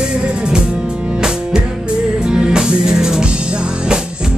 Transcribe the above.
You make me feel nice.